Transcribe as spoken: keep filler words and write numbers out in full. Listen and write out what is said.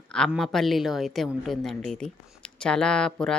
అమ్మపల్లిలో అయితే ఉంటుందండి ఇది. చాలా పురా.